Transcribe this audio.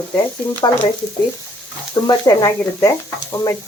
Simple recipe, ತುಂಬ ಚೆನ್ನಾಗಿರುತ್ತೆ. ಒಮ್ಮೆ.